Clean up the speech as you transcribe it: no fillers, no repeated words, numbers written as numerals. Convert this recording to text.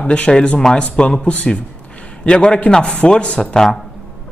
Deixar eles o mais plano possível. E agora aqui na força, tá?